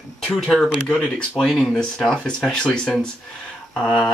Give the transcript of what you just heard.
too terribly good at explaining this stuff, especially since